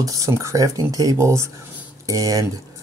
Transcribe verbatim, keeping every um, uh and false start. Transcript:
Some crafting tables and